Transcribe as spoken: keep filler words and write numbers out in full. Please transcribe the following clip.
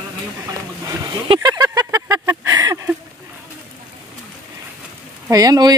Ngayon pa pala mag-video. Ayan, uy.